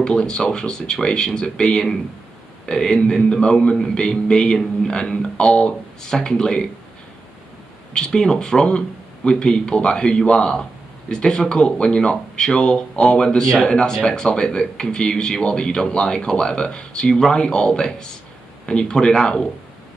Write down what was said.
In social situations at being in the moment and being me, and or secondly, just being upfront with people about who you are is difficult when you're not sure, or when there's certain aspects of it that confuse you or that you don't like or whatever. So you write all this and you put it out.